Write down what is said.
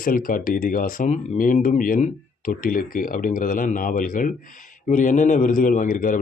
காட்டு இதிகாசம், மீண்டும் என் தொட்டிலுக்கு அப்படிங்கிறதெல்லாம் நாவல்கள். இவர் என்னென்ன விருதுகள் வாங்கியிருக்கார்?